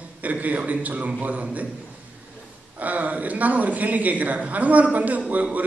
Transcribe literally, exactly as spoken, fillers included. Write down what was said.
இருக்குது அப்படின்னு சொல்லும்போது வந்து இருந்தாலும் ஒரு கேள்வி கேட்குறாரு. ஹனுமானுக்கு வந்து ஒரு.